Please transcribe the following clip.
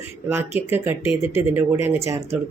ബാക്കിയൊക്കെ കട്ട് ചെയ്തിട്ട് ഇതിന്റെ കൂടെ അങ്ങ് ചേർത്ത് കൊടുക്കും.